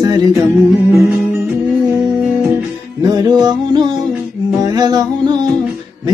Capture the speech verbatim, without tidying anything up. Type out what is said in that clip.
सरगम नरुवाउनु माया लाउनु।